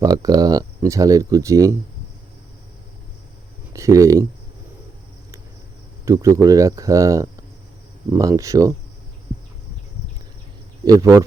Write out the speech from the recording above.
পাকা ঝালের কুচি, খিরেই, টুকরো করে রাখা মাংস। এরপর।